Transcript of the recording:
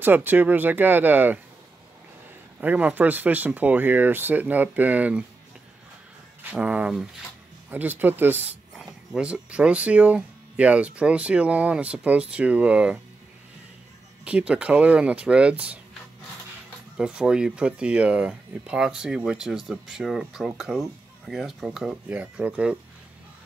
What's up, tubers? I got my first fishing pole here sitting up in, I just put this, was it ProSeal? Yeah, this ProSeal on. It's supposed to keep the color on the threads before you put the epoxy, which is the pure Pro Coat, I guess. Pro Coat, yeah, Pro Coat.